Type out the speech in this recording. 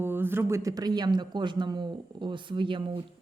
Зробити приємно кожному своєму.